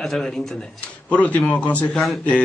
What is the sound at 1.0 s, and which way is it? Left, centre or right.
Speech, centre.